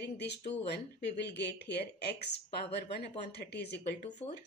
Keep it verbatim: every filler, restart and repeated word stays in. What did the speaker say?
In this two one, we will get here x power one upon thirty is equal to four.